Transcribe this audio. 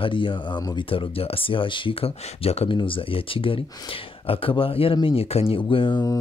Hariya mu bitaro bya CHUK bya Kaminuza ya Kigali, akaba yaramenyekanye ubwo.